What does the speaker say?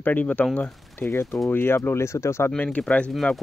Pad भी बताऊंगा, ठीक है। तो ये आप लोग ले सकते हो, साथ में इनकी प्राइस भी मैं आपको।